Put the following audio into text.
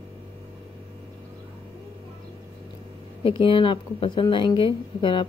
यकीनन आपको पसंद आएंगे। अगर आप।